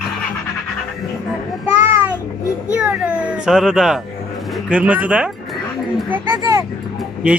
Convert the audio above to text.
Sarıda gidiyoruz. Sarıda. Kırmızıda? Kırmızıda.